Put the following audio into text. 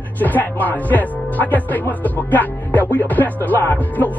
Should tap mines, yes. I guess they must have forgot that we the best alive. No.